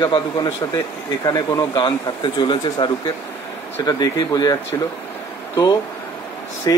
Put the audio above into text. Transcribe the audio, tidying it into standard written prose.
পাদুকোনের সাথে এখানে কোনো গান থাকতে চলেছে শাহরুখের, সেটা দেখেই বোঝা যাচ্ছিল। তো সেই